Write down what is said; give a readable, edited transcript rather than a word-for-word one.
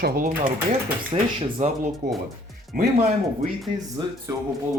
Головна рукоятка все ще заблокована. Ми маємо вийти з цього положення.